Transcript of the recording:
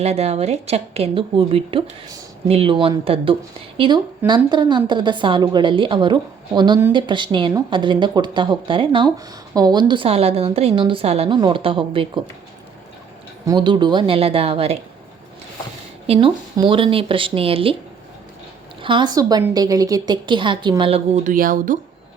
ನೆಲದಾವರೆ ಚಕ್ಕೆಂದು ಹೂ ಬಿಟ್ಟು ನಿಲ್ಲುವಂಥದ್ದು. ಇದು ನಂತರ ನಂತರದ ಸಾಲುಗಳಲ್ಲಿ ಅವರು ಒಂದೊಂದೇ ಪ್ರಶ್ನೆಯನ್ನು ಅದರಿಂದ ಕೊಡ್ತಾ ಹೋಗ್ತಾರೆ. ನಾವು ಒಂದು ಸಾಲಾದ ನಂತರ ಇನ್ನೊಂದು ಸಾಲನ್ನು ನೋಡ್ತಾ ಹೋಗಬೇಕು. ಮುದುಡುವ ನೆಲದಾವರೆ. ಇನ್ನು ಮೂರನೇ ಪ್ರಶ್ನೆಯಲ್ಲಿ ಹಾಸು ಬಂಡೆಗಳಿಗೆ ತೆಕ್ಕೆ ಹಾಕಿ ಮಲಗುವುದು ಯಾವುದು?